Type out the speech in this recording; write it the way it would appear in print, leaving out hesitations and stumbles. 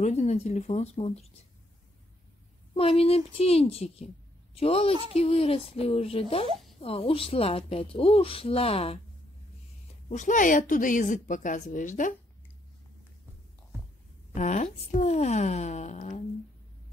Вроде на телефон смотрите. Мамины птенчики. Челочки выросли уже, да? А, ушла опять, ушла. Ушла и оттуда язык показываешь, да? Аслан.